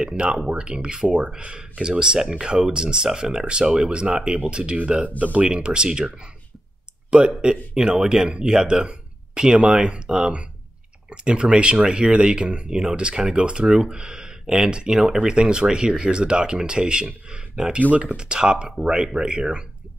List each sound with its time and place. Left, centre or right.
0.0 s speech: right
5.2 s speech: right
5.5 s speech: right
7.7 s speech: centre